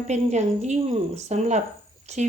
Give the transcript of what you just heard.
เป็นอย่างยิ่งสำหรับชี